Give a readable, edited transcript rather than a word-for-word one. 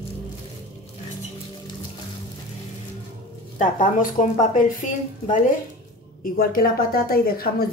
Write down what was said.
Así. Tapamos con papel film, ¿vale? Igual que la patata, y dejamos.